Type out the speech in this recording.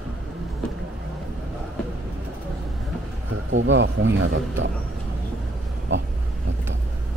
ここが本屋だった。あ、あった。